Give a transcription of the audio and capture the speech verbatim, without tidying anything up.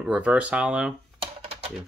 Reverse holo. You've